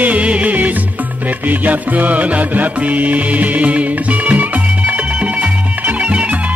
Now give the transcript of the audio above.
Πρέπει γι' αυτό να ντραπείς.